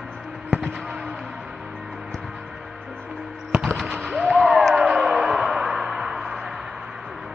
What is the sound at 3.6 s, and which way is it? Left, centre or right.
Fireworks, centre.